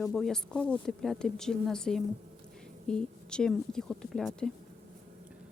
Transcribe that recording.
Обов'язково утепляти бджіл на зиму? І чим їх утепляти?